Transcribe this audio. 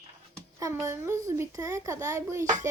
Hamurumuz bitene kadar bu işlemi.